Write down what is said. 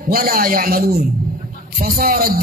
wa la ya'malun. Fasarat.